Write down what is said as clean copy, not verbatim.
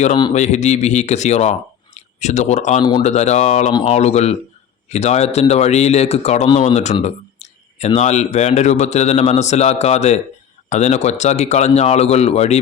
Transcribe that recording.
വയഹ്ദി ബിഹി കസീറ. വിശുദ്ധ ഖുർആൻ കൊണ്ട് ധാരാളം ആളുകൾ ഹിദായത്തിന്റെ വഴിയിലേക്ക് കടന്നു വന്നിട്ടുണ്ട്. എന്നാൽ വേണ്ട രൂപത്തിൽ തന്നെ മനസ്സിലാക്കാതെ അതിനെ കൊച്ചാക്കി കളഞ്ഞ ആളുകൾ വഴി.